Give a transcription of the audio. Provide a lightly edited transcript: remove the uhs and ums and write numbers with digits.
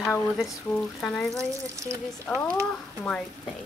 How will this will turn over? You can see this. Oh my days.